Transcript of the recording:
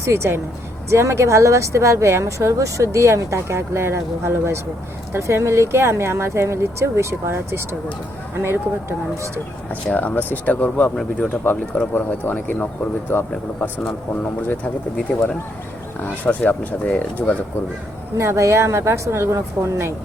কিছুই চাই না। যে আমাকে ভালোবাসতে পারবে, আমার সর্বস্ব দিয়ে আমি তাকে আগলায় রাখবো, ভালোবাসবো। তার ফ্যামিলিকে আমি আমার ফ্যামিলির চেয়েও বেশি করার চেষ্টা করবো। আমি এরকম একটা মানুষ চাই। আচ্ছা, আমরা চেষ্টা করব আপনার ভিডিওটা পাবলিক করার পর হয়তো অনেকেই নক করবে, তো আপনার কোনো পার্সোনাল ফোন নম্বর যদি থাকে তো দিতে পারেন, সরাসরি আপনার সাথে যোগাযোগ করবে। না ভাইয়া, আমার পার্সোনাল কোনো ফোন নাই।